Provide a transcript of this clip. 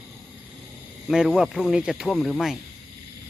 ไม่รู้ว่าพรุ่งนี้จะท่วมหรือไม่